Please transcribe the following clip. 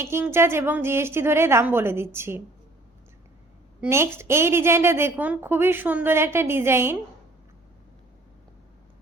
Making charge এবং GST ধরে দাম বলে দিচ্ছি। নেক্সট এই ডিজাইনটা দেখুন, খুবই সুন্দর একটা ডিজাইন।